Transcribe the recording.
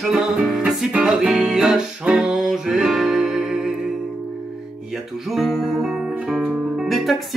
Chemin, si Paris a changé, il y a toujours des taxis.